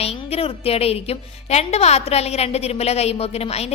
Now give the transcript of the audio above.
ഭയങ്കര വൃത്തിയോടെ ഇരിക്കും. 2 പാത്രം അല്ലെങ്കിൽ 2 തിരുമ്പല കഴിയുമ്പോക്കിനും അതിന്റെ